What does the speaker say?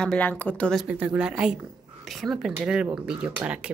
Blanco, todo espectacular. Ay, déjame prender el bombillo para que